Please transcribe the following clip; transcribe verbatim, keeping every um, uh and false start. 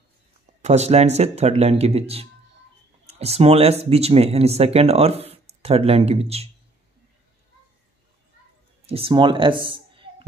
First line से third line के बीच। Small S बीच में, यानी सेकंड और थर्ड लाइन के बीच। Small S.